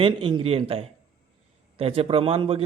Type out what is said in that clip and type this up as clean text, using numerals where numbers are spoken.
Main ingredient आहे. त्याचे प्रमाण बघितलं.